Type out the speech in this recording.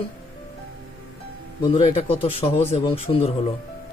বন্ধুরা, এটা কত সহজ এবং সুন্দর হলো।